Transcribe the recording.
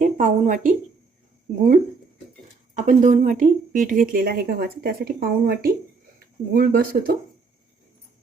पाऊण वाटी गूळ. आपण 2 वाटी पीठ घेतलेलं आहे गव्हाचं, त्यासाठी पाऊण वाटी गूळ बस होतो.